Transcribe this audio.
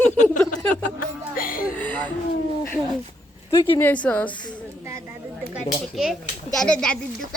তুই কি নিয়ে আইছস? দাদুর দোকান থেকে, যাদের দাদুর দোকান।